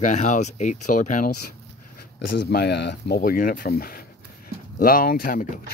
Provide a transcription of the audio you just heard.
Gonna house 8 solar panels. This is my mobile unit from a long time ago.